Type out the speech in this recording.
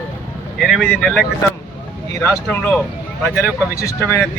8 నెలల క్రితం ఈ రాష్ట్రంలో ప్రజల యొక్క విశిష్టమైన.